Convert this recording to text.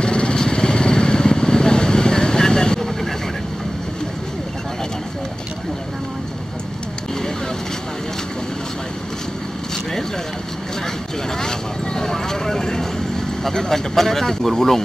Tapi ban depan berarti Tunggul Wulung.